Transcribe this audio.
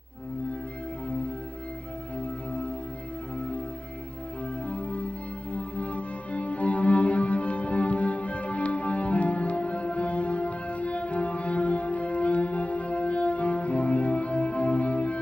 (no speech)